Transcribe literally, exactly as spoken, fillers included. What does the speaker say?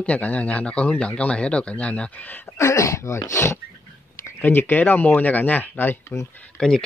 Nha cả nhà nha, nó có hướng dẫn trong này hết rồi cả nhà nha. Rồi cái nhiệt kế đó mua nha cả nhà. Đây cái nhiệt.